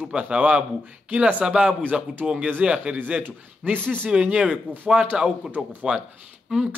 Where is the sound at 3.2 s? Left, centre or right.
Right.